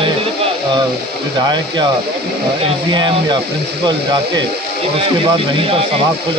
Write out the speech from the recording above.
विधायक या SDM या प्रिंसिपल जाके और उसके बाद वहीं पर समाप्त हो।